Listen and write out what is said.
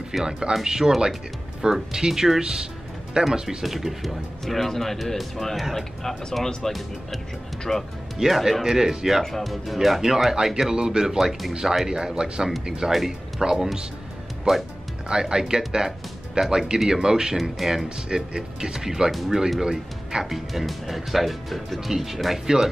Feeling. But I'm sure, like, for teachers, that must be such a good feeling. It's the reason I do it. It's why, like, it's almost like a drug. Yeah, it is. Yeah. Travel, do Yeah. You know, I get a little bit of like anxiety. I have like some anxiety problems, but I get that like giddy emotion, and it gets me like really, really happy and excited to teach. And I feel it.